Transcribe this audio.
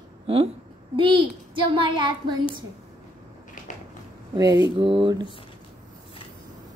હમ. D, જો મારી હાથ બનશે. Very good.